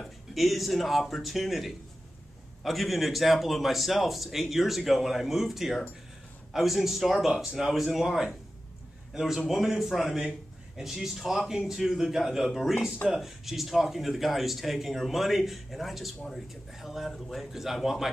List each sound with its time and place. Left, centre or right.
0.0 s a man's voice: centre